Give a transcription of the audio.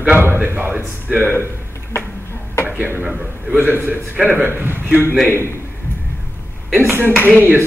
Forgot what they call it. It's the, I can't remember. It's kind of a cute name. Instantaneous.